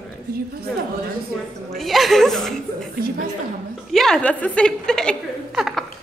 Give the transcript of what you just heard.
Could you pass the hummus? Yes. Could you pass the hummus? Yeah, that's the same thing.